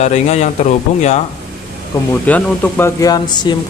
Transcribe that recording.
Jaringan yang terhubung ya. Kemudian untuk bagian SIM